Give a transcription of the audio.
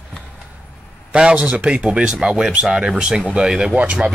Thousands of people visit my website every single day. They watch my